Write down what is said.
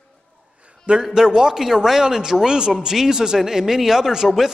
They're walking around in Jerusalem. Jesus and many others are with